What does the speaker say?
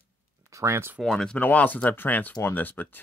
Transform. It's been a while since I've transformed this, but